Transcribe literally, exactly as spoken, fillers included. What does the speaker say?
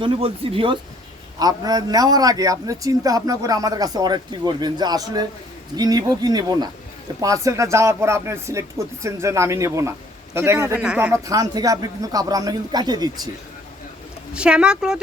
জন্য বলছি ভিউয়ার্স, আপনারা নেওয়ার আগে আপনি চিন্তা ভাবনা করে আমাদের কাছে অর্ডারটি করবেন যে আসলে কি নিব কি নেব না। পার্সেলটা যাওয়ার পর আপনি সিলেক্ট করতেছেন যে না, আমি নেব না। তাহলে দেখেন, এটা কিন্তু আমরা থান থেকে আপনি কিন্তু কাপড় আমরা কিন্তু কাটিয়ে দিচ্ছি। শ্যামা ক্লথ।